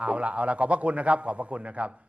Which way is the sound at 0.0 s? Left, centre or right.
Right.